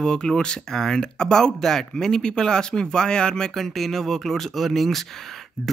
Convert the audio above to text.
Workloads, and about that, many people ask me why are my container workloads earnings